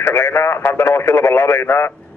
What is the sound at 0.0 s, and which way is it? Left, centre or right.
Speech, left.